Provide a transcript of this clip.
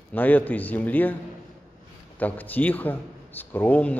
На этой земле так тихо, скромно.